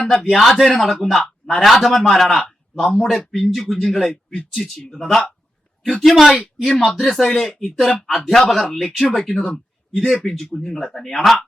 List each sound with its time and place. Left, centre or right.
0.0 s speech: centre
1.2 s a man's voice: centre
4.1 s speech: left
4.6 s speech: centre